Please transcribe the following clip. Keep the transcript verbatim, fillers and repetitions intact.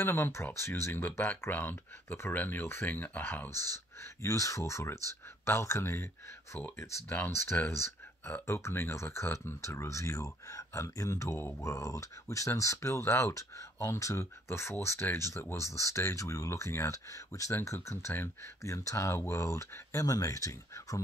Minimum props using the background, the perennial thing, a house, useful for its balcony, for its downstairs uh, opening of a curtain to reveal an indoor world, which then spilled out onto the forestage that was the stage we were looking at, which then could contain the entire world emanating from.